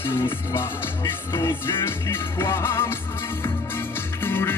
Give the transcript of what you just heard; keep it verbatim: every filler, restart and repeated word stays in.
Oszustwa i stos wielkich kłamstw, który